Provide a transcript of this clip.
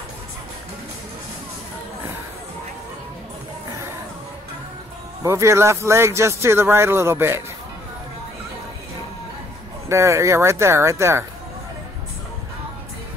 Move your left leg just to the right a little bit. There, yeah, right there, right there.